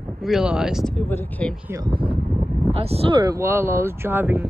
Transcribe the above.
Realized it would have came here. I saw it while I was driving.